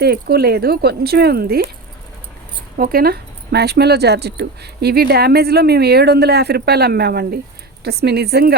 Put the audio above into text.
ఎక్కువ లేదు, కొంచెమే ఉంది. ఓకేనా? మ్యాష్మెలో జార్జెట్టు. ఇవి డ్యామేజ్లో మేము 750 రూపాయలు అమ్మామండి. డ్రెస్ మీ నిజంగా.